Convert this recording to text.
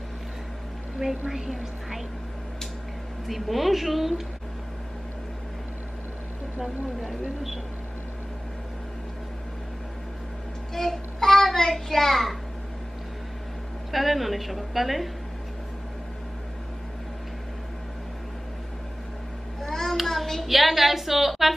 Wait, my hair is tight. Di bonjou. Pale non, Nesha, pa pale. Yeah guys, so pral.